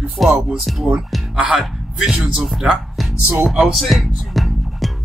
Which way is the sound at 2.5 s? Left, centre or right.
Centre.